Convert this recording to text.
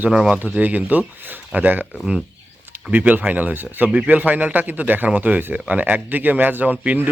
উত্তেজনার মধ্য দিয়ে কিন্তু বিপিএল ফাইনাল হয়েছে। সো বিপিএল ফাইনালটা কিন্তু দেখার মতো হয়েছে। মানে একদিকে ম্যাচ যখন পিন।